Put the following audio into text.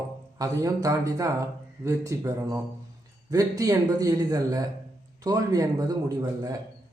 அதையும் தாண்டி தான் வெற்றி பெறணும். வெற்றி என்பது எளிதல்ல, தோல்வி என்பது முடிவல்ல.